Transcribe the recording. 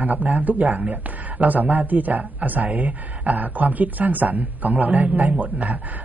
างอาบน้ำทุกอย่างเนี่ยเราสามารถที่จะอาศัย ความคิดสร้างสรรค์ของเราได้หมดนะฮะ